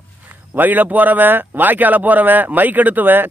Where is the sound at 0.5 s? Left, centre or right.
Right.